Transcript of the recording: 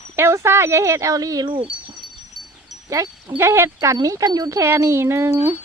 เอลซ่าอย่าเฮ็ดแอลลี่ลูก อย่าเฮ็ดกันมีกันอยู่แค่นี้หนึ่ง